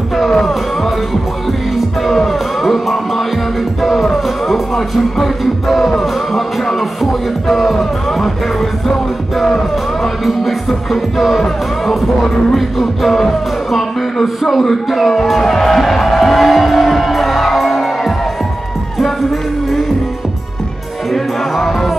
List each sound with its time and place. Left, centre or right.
0.1 s music: centre
2.0 s music: centre
6.6 s music: centre
7.0 s music: centre
10.0 s music: centre
12.5 s speech: centre
16.4 s music: centre
21.1 s music: centre